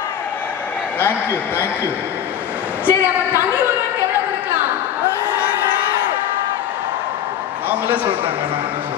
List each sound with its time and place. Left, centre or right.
0.9 s a man's voice: left
2.9 s a woman's voice: right
7.7 s a sound: right